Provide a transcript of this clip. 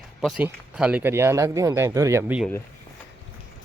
પછી ખાલી કરી આ નાખી દે ને ત્યાં ધોરિયામાં બીજું છે.